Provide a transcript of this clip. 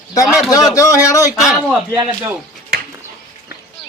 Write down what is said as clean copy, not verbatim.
તમે જો જો હેડો ઈકણ. હા, હું અભિયાને જઉં.